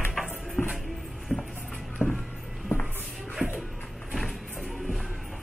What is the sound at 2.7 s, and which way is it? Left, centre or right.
Music, left.